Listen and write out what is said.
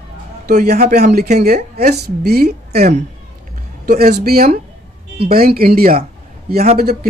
तो यहाँ पे हम लिखेंगे SBM। तो SBM bank India, यहाँ पे जब